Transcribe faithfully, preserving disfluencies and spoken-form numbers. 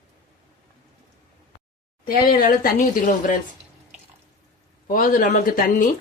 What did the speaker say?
தேவையான அளவு தண்ணி ஊற்றிக்கணும் ஃப்ரெண்ட்ஸ். போதும் நமக்கு தண்ணி.